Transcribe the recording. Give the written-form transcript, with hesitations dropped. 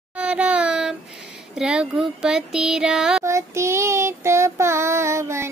राम रघुपति पतित पावन.